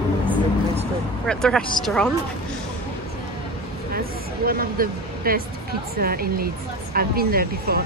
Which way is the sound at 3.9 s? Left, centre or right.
Right.